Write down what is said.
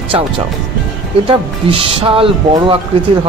চাউ চাউ। এটা বিশাল বড় আকৃতির হয়।